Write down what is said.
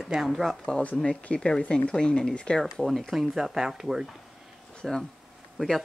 Down drop cloths and keep everything clean, and he's careful and he cleans up afterward. So we got